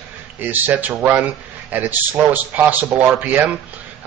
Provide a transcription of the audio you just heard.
is set to run at its slowest possible RPM.